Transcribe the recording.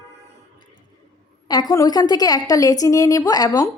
এখন ওইখান থেকে একটা লেচি নিয়ে নেব এবং